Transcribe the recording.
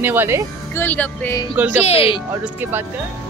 वाले गोलगप्पे, गोलगप्पे और उसके बाद।